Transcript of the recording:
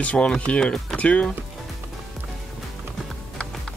This one here too.